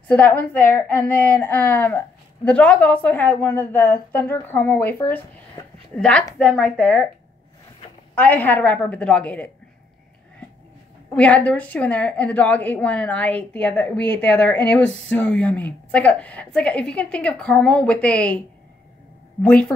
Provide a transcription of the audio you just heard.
So that one's there. And then the dog also had one of the Thunder Caramel wafers. That's them right there. I had a wrapper, but the dog ate it. There was two in there, and the dog ate one, and I ate the other. We ate the other, and it was so yummy. It's like if you can think of caramel with a wafer.